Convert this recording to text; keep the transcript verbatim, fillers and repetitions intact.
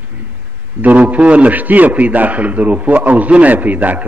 د روپو لښتي یې پیدا کړل، د روپو اوزونه یې پیدا کړل.